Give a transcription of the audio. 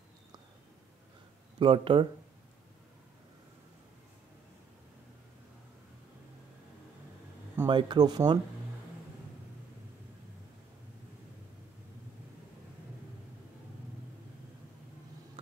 Plotter, microphone.